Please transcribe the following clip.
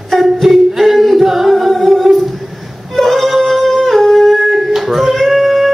At the end of my prayer.